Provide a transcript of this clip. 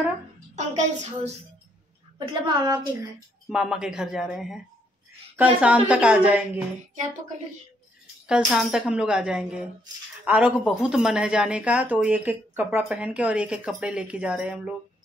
Uncles house, मतलब मामा के घर। मामा के घर जा रहे हैं। कल शाम तक आ जाएंगे। कल शाम तक हम लोग आ जाएंगे। आरो को बहुत मन है जाने का, तो एक एक कपड़ा पहन के और एक एक कपड़े लेके जा रहे हैं हम लोग।